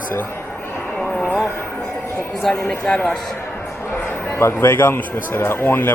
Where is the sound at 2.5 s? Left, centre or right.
Left.